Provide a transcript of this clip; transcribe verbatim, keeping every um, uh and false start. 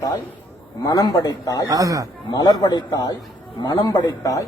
மனம் படைத்தாய், மலர் படைத்தாய், மனம் படைத்தாய்.